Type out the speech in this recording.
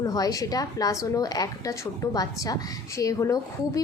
হয় সেটা, প্লাস হলো একটা ছোট্ট বাচ্চা, সে হলো খুবই।